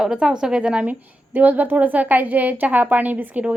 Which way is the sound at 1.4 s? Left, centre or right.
Right.